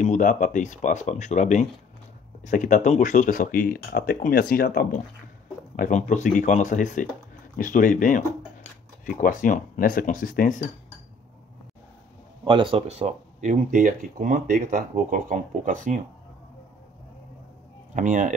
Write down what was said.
Mudar para ter espaço para misturar bem. Isso aqui tá tão gostoso, pessoal, que até comer assim já tá bom. Mas vamos prosseguir com a nossa receita. Misturei bem, ó. Ficou assim, ó, nessa consistência. Olha só, pessoal, eu untei aqui com manteiga, tá? Vou colocar um pouco assim, ó. A minha